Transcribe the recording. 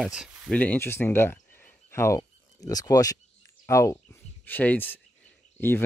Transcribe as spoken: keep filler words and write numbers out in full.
It's really interesting that how the squash out shades even.